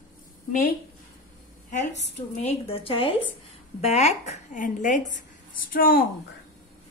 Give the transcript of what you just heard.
Helps to make the child's back and legs strong.